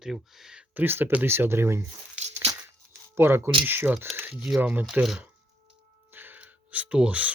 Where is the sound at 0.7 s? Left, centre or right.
Right.